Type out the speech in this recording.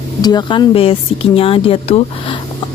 Dia kan basicnya dia tuh.